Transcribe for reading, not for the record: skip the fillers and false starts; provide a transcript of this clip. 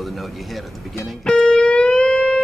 The note you hit at the beginning.